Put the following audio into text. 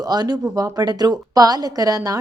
ಅನುಭವ ಪಡೆದ್ರು. ಪಾಲಕರ.